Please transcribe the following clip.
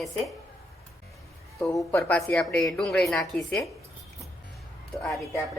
છે. તો ઉપર પાછી આપણે ડુંગળી નાખી છે. તો આ રીતે આપણે.